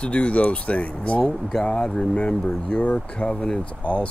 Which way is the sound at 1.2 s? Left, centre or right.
Centre.